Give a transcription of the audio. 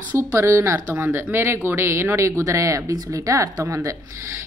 சூப்பருன்னு அர்த்தம் வந்து. மேரே கோடே என்னுடைய குதிரை அப்படின்னு சொல்லிட்டு அர்த்தம் வந்து.